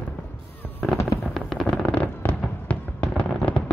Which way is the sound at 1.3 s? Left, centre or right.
Centre.